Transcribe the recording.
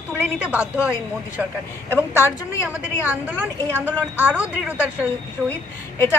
তুলে নিতে বাধ্য হয় মোদী সরকার। এবং তার জন্যই আমাদের এই আন্দোলন আরও দৃঢ়তার সহিত এটা।